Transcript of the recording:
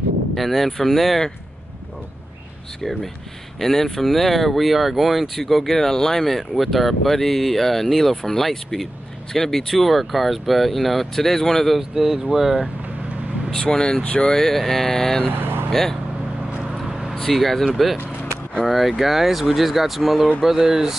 And then from there, oh, scared me. And then from there, we are going to go get an alignment with our buddy Nilo from Lightspeed. It's gonna be two of our cars, but you know, today's one of those days where we just want to enjoy it, and yeah. See you guys in a bit. All right, guys, we just got to my little brother's.